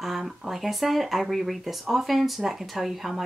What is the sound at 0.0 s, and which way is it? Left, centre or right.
Speech, centre.